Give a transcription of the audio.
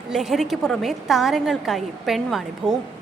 ലഹരിക്ക് പുറമെ താരങ്ങൾക്കായി പെൺവാണിഭവും.